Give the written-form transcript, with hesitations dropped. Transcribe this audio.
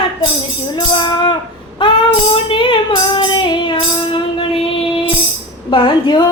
તમે ઝૂલવા આવો ને મારે આંગણે. બાંધ્યો.